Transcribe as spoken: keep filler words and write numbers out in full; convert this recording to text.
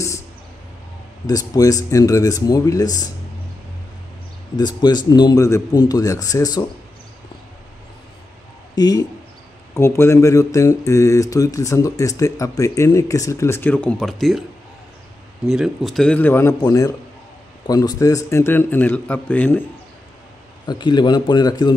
Después en redes móviles, después nombre de punto de acceso, y como pueden ver yo te, eh, estoy utilizando este A P N, que es el que les quiero compartir. Miren, ustedes le van a poner, cuando ustedes entren en el A P N, aquí le van a poner aquí donde